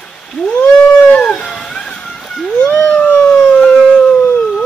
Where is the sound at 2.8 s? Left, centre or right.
Left.